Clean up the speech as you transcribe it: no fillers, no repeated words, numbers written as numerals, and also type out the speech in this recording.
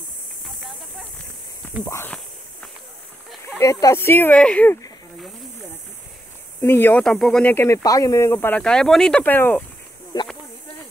Esta sí, ve. Ni yo tampoco, ni a que me pague, me vengo para acá. Es bonito, pero no.